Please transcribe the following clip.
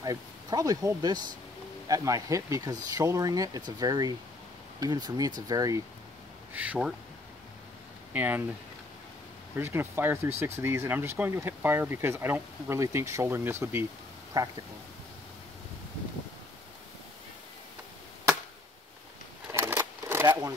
I probably hold this at my hip because shouldering it, it's a very, even for me, it's a very short. And we're just going to fire through 6 of these, and I'm just going to hip fire because I don't really think shouldering this would be practical. And that one